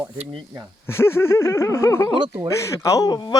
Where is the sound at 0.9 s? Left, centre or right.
Left.